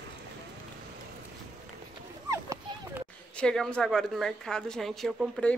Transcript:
Chegamos agora do mercado, gente. Eu comprei